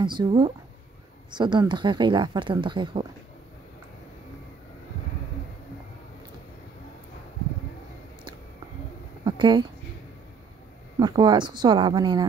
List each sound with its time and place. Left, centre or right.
0.0 s speech: centre
9.2 s a sound: centre
11.0 s speech: centre